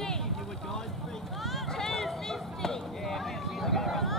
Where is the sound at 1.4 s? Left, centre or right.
Centre.